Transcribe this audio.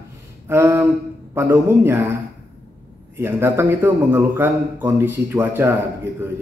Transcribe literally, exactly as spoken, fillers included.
Um, pada umumnya yang datang itu mengeluhkan kondisi cuaca begitu.